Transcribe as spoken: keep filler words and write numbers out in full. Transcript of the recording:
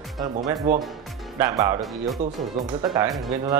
hơn bốn mét vuông, đảm bảo được yếu tố sử dụng cho tất cả các thành viên trong gia.